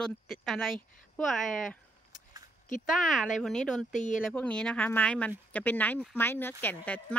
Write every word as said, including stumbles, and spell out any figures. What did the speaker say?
ดนตรีอะไรพวก กีตาร์อะไรพวกนี้ดนตรีอะไรพวกนี้นะคะ ไม้มันจะเป็นไม้ไม้เนื้อแก่นแต่